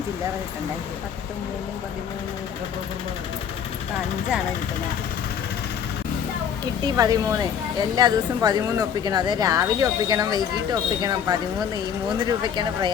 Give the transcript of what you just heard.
ചില്ലറ കിട്ടണ്ടേ? 10 3 13 5ആണ് കിട്ടുന്നത്. കിട്ടി 13. എല്ലാ ദിവസവും 13 ഒപ്പിക്കണം. അത് രാവിലെ ഒപ്പിക്കണം, വൈകിട്ട് ഒപ്പിക്കണം. 13 ഈ 3 രൂപയ്ക്കാണ്.